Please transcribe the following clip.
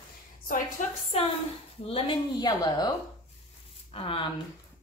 So I took some lemon yellow.